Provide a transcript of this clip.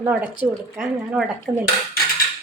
ഒന്ന് ഉടച്ചു കൊടുക്കാം. ഞാൻ ഉടക്കുന്നില്ല.